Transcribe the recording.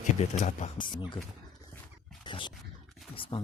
Ciebie ten zapach. Jest pan.